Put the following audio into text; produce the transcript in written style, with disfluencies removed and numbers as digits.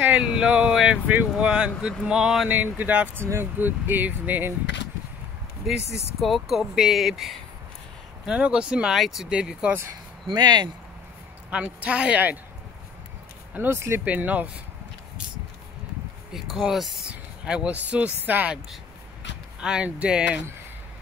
Hello everyone, good morning, good afternoon, good evening. This is Coco Babe. I'm not gonna see my eye today because, man, I'm tired. I don't sleep enough because I was so sad and.